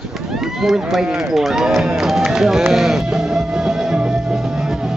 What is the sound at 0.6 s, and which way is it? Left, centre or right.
Speech, centre.